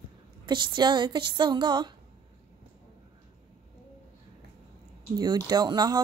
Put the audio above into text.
Koj tsis txawj hu nkauj? You don't know how.